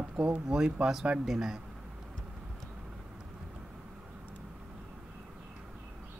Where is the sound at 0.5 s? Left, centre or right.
Centre.